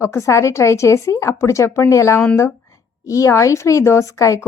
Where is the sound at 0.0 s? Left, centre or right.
Left.